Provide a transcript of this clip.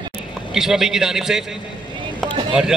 किश्वर भाई की जानिब से और।